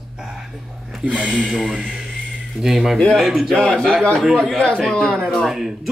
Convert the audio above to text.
He might be Jordan. Yeah, he might be. Yeah, maybe Jordan, not Kareem. You guys weren't lying at all.